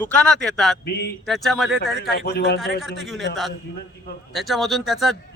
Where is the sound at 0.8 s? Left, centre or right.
Left.